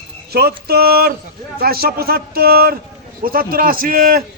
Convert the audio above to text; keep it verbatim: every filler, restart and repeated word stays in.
সত্তর, চারশো পঁচাত্তর, পঁচাত্তর, আশি।